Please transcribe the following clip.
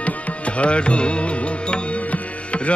बुद्धरूपं।